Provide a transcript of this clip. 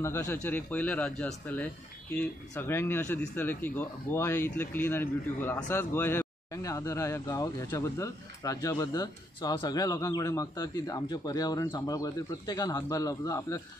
नकाशाचेर एक पयलें राज्य आसतलें की सगळ्यांनी अशें दिसतलें की गोवा हें इतलें क्लीन आनी ब्युटिफूल आसाच. गोवा हे सगळ्यांनी आदर आहा ह्या गांव ह्याच्या बद्दल, राज्या बद्दल. सो हांव सगळ्या लोकां कडेन मागता की आमचें पर्यावरण सांबाळपा खातीर प्रत्येकान हातभार लावपाचो आपल्या.